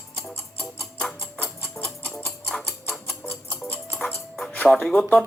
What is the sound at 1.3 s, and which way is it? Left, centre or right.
Rodents, left.